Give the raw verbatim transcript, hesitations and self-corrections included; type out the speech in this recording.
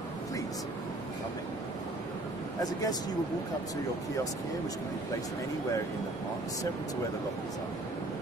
Please, come in. As a guest, you would walk up to your kiosk here, which can be placed anywhere in the park, separate to where the lockers are.